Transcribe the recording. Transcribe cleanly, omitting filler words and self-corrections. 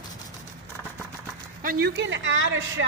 And you can add a